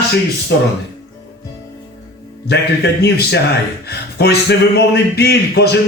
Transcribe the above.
Нашої сторони. Декілька днів сягає, в когось невимовний біль, кожен.